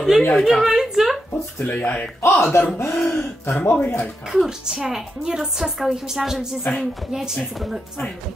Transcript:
Jajka. Nie wejdzie. Po co tyle jajek? O, darmowe jajka. Kurczę, nie roztrzaskał ich. Myślałam, że będzie za nim jajecznicę pod. Co on robi?